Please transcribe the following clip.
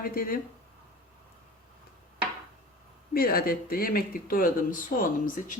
Edelim. Bir adet de yemeklik doğradığımız soğanımızı içine.